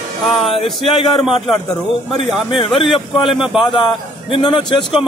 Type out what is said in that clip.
CI గారు మాట్లాడతారు. మరి మేము ఎవరు చెప్పుకోవాలి మా బాధ? నిన్ననో చేసుకో.